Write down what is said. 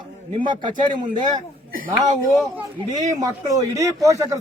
ನಿಮ್ಮ ಕಚೇರಿ ಮುಂದೆ ನಾವು ಇಡೀ ಮಕ್ಕಳು, ಇಡೀ ಪೋಷಕರು.